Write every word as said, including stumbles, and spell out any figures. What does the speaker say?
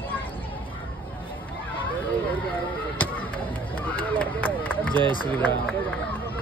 Jai Shri Ram.